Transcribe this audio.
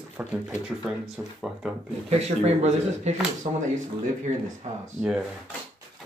Fucking picture frame is so fucked up that you can't see what Picture frame, bro. This is was there. pictures of someone that used to live here in this house. Yeah.